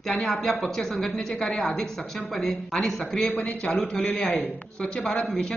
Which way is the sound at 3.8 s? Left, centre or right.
Centre.